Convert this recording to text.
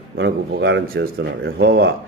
మనకు ఉపకారం చేస్తున్నాడు. యెహోవా.